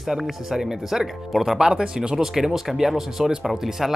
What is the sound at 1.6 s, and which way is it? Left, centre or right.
Speech, right.